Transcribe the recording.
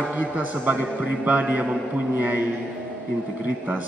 Kita sebagai pribadi yang mempunyai integritas.